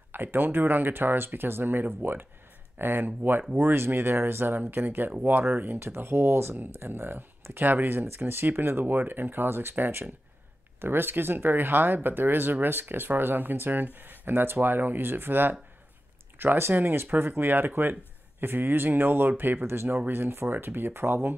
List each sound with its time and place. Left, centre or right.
0.1 s speech: right
4.6 s speech: right